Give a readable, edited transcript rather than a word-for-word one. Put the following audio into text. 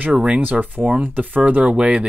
Rings are formed, the further away the